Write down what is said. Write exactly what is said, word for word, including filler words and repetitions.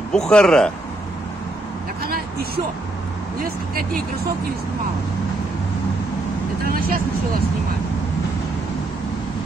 Бухара. Так она еще несколько дней кроссовки не снимала. Это она сейчас начала снимать.